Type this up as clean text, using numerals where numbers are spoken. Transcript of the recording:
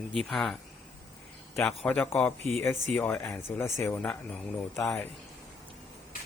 25 จากหจก.พีเอสซี ออยล์แอนด์โซลาร์เซลล์ ณ หนองโนใต้